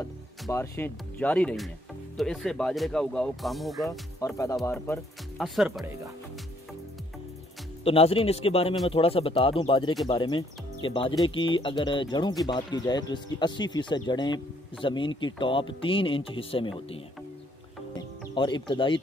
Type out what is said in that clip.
बारिशें जारी रही हैं तो इससे बाजरे का उगाव कम होगा और पैदावार पर असर पड़ेगा। तो नाज़रीन, इसके बारे में मैं थोड़ा सा बता दूं बाजरे के बारे में कि बाजरे की अगर जड़ों की बात की जाए तो इसकी 80% जड़ें ज़मीन की टॉप 3 इंच हिस्से में होती हैं और इब्तदाई।